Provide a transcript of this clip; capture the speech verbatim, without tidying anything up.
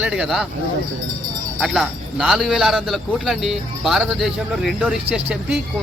కదా. అట్లా నాలుగు వేల ఆరు వందల కోట్లండి. భారతదేశంలో రెండో రిచెస్ట్ ఎంపీ.